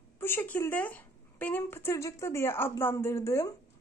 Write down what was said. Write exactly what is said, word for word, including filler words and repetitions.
Bu şekilde benim pıtırcıklı diye adlandırdığım.